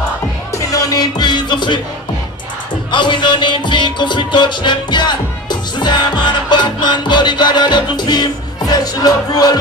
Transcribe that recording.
Me no need reason fit. And we no need vehicle fi touch them, yeah. She say I'm on a bad man, but he got a devil beam. Say she love roll.